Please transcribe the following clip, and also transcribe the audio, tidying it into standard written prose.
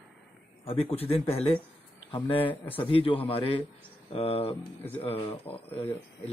अभी कुछ दिन पहले हमने सभी जो हमारे